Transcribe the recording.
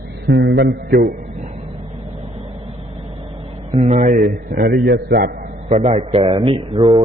บรรจุ ในอริยสัจก็ได้แก่นิโร